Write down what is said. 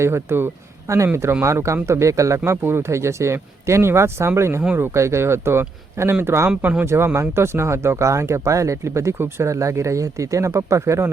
હતું. અને મિત્રો, મારું કામ તો 2 કલાકમાં પૂરું થઈ જશે. તેની વાત સાંભળીને હું રોકાઈ ગયો હતો. અને મિત્રો, આમ પણ હું જવા માંગતો જ ન હતો, કારણ કે પાયલ એટલી બધી ખૂબસૂરત લાગી રહી હતી. તેના પપ્પા ફેરો.